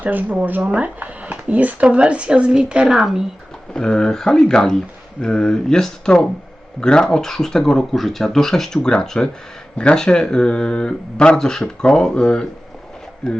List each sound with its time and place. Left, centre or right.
0.0 s speech: right; by 3.2 s centre
3.8 s speech: centre